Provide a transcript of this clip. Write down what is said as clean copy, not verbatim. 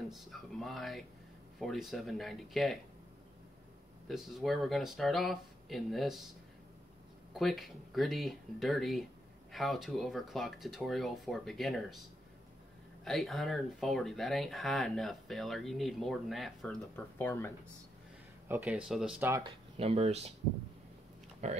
Of my 4790K. This is where we're going to start off in this quick, gritty, dirty how to overclock tutorial for beginners. 840, that ain't high enough, feller. You need more than that for the performance. Okay, so the stock numbers are